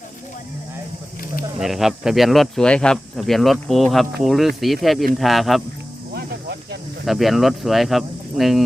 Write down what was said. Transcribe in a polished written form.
นี่แหละครับ ทะเบียนรถสวยครับ ทะเบียนรถปูครับ ปูฤาษีเทพอินทาครับ ทะเบียนรถสวยครับ